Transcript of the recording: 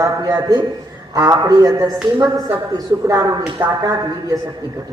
પીવાથી આપણી અંદર સીમન શક્તિ, શુક્રાણુની તાકાત, વીર્ય શક્તિ ઘટી.